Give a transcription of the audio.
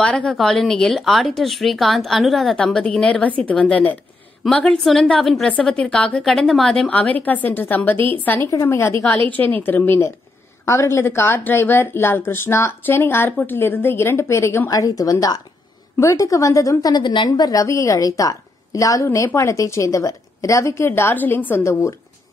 துவாரகா காலனியில் ஆடிட்டர் ஸ்ரீகாந்த், அனுராதா தம்பதியினர் வசித்து வந்தனர். மகள் சுனந்தாவின் பிரசவத்திற்காக கடந்த மாதம் அமெரிக்கா சென்ற தம்பதி சனிக்கிழமை அதிகாலை சென்னை திரும்பினர். அவர்களது கார் டிரைவர் லால் கிருஷ்ணா சென்னை ஏர்போர்ட்டிலிருந்து 2 பேரையும் அழைத்து வந்தார். வீட்டுக்கு வந்ததும் தனது நண்பர் ரவியை அழைத்தார். லாலு நேபாளத்தைச் சேர்ந்தவர். ரவிக்கு டார்ஜிலிங் சொந்த ஊர்.